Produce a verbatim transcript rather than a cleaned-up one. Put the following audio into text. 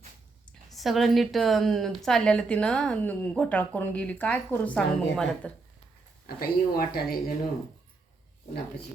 सगळं नीट अं, चाललेलं तिनं अं, घोटाळा करून गेली. काय करू सांग मग मला तर. आता येऊ वाटायला जणू कुणापाशी.